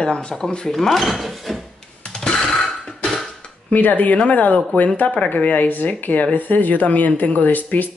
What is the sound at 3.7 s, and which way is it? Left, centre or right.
Speech, left.